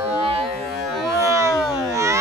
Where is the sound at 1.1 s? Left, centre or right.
Centre.